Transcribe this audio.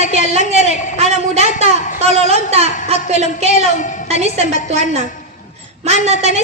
Kiallangngere' ana' mudata, tau lolonta, akkelong-kelong, tanisseng battuanna. Manna tanisseng.